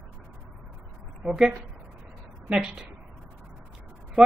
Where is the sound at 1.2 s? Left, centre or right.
Centre.